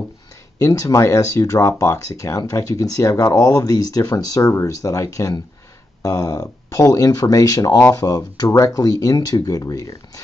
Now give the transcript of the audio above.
into my SU Dropbox account. In fact, you can see I've got all of these different servers that I can pull information off of directly into GoodReader.